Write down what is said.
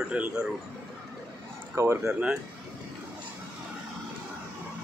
Trail का root cover करना है।